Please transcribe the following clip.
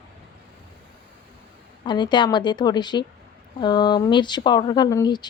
आणि त्यामध्ये थोडीशी मिरची पावडर घालून घ्यायची.